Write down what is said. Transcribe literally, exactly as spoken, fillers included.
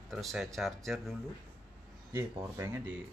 Terus saya charger dulu. Ye, power banknya di.